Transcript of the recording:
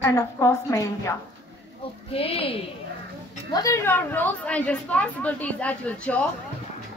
And of course my India. Okay. What are your roles and responsibilities at your job?